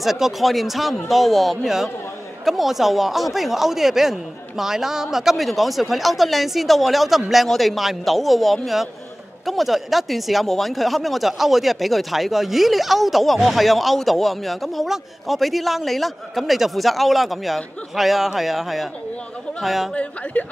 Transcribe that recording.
實個概念差唔多喎，咁樣。咁我就話啊，不如我勾啲嘢俾人賣啦。咁啊，金美仲講笑，佢你勾得靚先得喎，你勾得唔靚我哋賣唔到嘅喎，咁樣。咁我就一段時間冇揾佢，後尾我就勾嗰啲嘢俾佢睇，佢話：咦，你勾到啊？我話係啊，我勾到啊，咁樣。咁好啦，我俾啲冷你啦，咁你就負責勾啦，咁樣。係啊，係啊，係啊。好啊，咁好啦，係啊。你快啲。